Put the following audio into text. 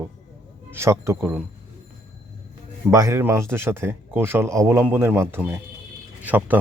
শক্ত করুন। বাহিরের মানুষদের সাথে কৌশল অবলম্বনের মাধ্যমে সপ্তাহ।